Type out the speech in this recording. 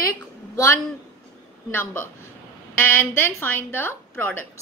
Take one number and then find the product.